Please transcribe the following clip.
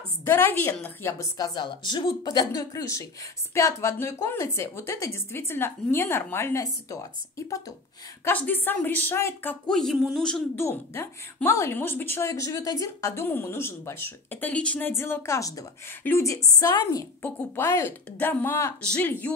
Здоровенных, я бы сказала, живут под одной крышей, спят в одной комнате, вот это действительно ненормальная ситуация. И потом, каждый сам решает, какой ему нужен дом, да? Мало ли, может быть, человек живет один, а дом ему нужен большой. Это личное дело каждого. Люди сами покупают дома, жилье.